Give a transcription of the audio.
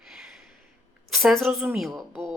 Все зрозуміло, бо